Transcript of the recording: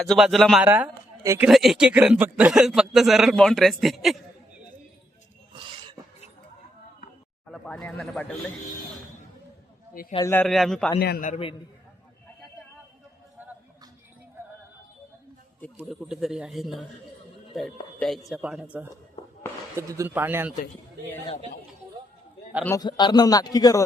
आजूबाजूला मारा, एक एक एक रन फक्त फक्त, सरळ बाउंड्री असते. मला पाणी आणायला पाठवलंय. हे खेळणार रे, आम्ही पाणी आणणार भेंडी. ते पुढे कुठेतरी आहे ना प्यायच्या पाण्याचा, तर तिथून पाणी आणतोय मी आणि अर्णव. अर्णव, अर्णव नाटकी करत.